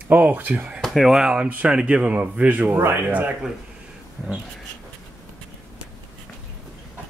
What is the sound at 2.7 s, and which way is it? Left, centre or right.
Speech, right.